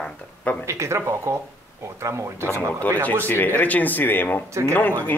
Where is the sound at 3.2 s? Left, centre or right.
Left.